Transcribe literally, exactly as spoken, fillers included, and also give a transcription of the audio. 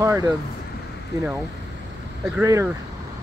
Part of, you know, a greater.